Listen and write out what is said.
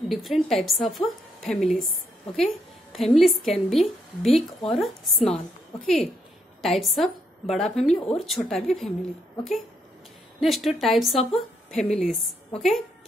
Different types of families. Okay, families can be big or small. Okay, types of bada family or chota bhi family. Okay, next types of families. Okay.